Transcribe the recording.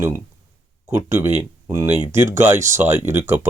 கூட்டுவேன், உன்னை தீர்க்காயுசாய் இருக்க.